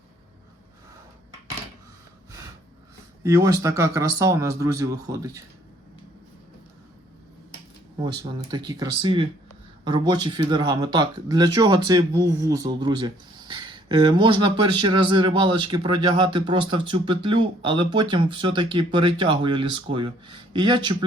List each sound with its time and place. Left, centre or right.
3.2 s speech: centre
8.0 s speech: centre